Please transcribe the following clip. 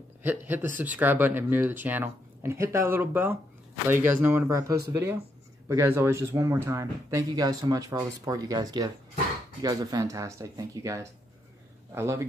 Hit the subscribe button if you're new to the channel, and hit that little bell. Let you guys know whenever I post a video. But guys, always just one more time, thank you guys so much for all the support you guys give. You guys are fantastic. Thank you guys. I love you.